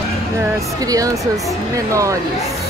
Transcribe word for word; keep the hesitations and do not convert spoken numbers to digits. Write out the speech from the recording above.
Das crianças menores.